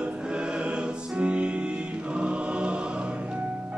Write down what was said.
הר סיני.